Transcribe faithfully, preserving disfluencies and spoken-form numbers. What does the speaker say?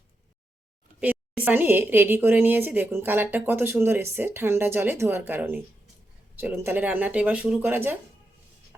Paste বানিয়ে ready করে নিয়েছি। দেখুন কালারটা কত সুন্দর এসছে ঠান্ডা জলে ধোয়ার কারণে। চলুন তাহলে রান্নাটা এবার শুরু করা যাক।